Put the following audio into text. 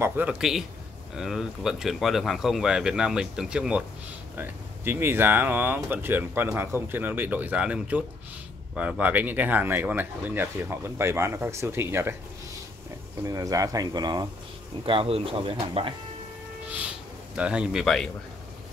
Bọc rất là kỹ, vận chuyển qua đường hàng không về Việt Nam mình từng chiếc một. Đấy. Chính vì giá nó vận chuyển qua đường hàng không cho nên nó bị đội giá lên một chút. Và những cái hàng này các bạn này, ở bên Nhật thì họ vẫn bày bán ở các siêu thị Nhật đấy. Đấy, cho nên là giá thành của nó cũng cao hơn so với hàng bãi. Đấy, 2017 các bạn.